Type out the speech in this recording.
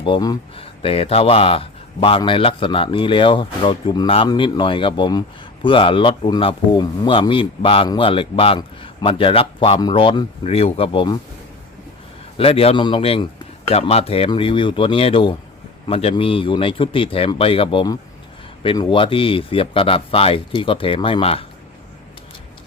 ผม แต่ถ้าว่าบางในลักษณะนี้แล้วเราจุ่มน้ำนิดหน่อยครับผม เพื่อลดอุณหภูมิเมื่อมีดบางเมื่อเหล็กบาง มันจะรับความร้อนเร็วครับผม และเดี๋ยวหนุ่มตรงเองจะมาแถมรีวิวตัวนี้ให้ดู มันจะมีอยู่ในชุดที่แถมไปครับผม เป็นหัวที่เสียบกระดาษทรายที่ก็แถมให้มา